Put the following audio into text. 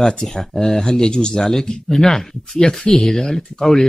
الفاتحة، هل يجوز ذلك؟ نعم، يكفيه ذلك. قوله.